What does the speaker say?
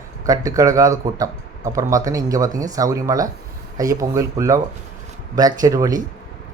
கட்டுக்கடங்காத கூட்டம். அப்புறம் பார்த்தீங்கன்னா இங்கே பார்த்தீங்கன்னா சபரிமலை ஐயப்பன் கோயிலுக்குள்ளே பேக் சைடு வழி.